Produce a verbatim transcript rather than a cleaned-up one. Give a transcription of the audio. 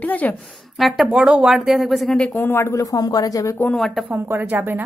ঠিক আছে? একটা বড় ওয়ার্ড দেওয়া থাকবে, সেখান থেকে কোন ওয়ার্ডগুলো ফর্ম করা যাবে, কোন ওয়ার্ডটা ফর্ম করা যাবে না।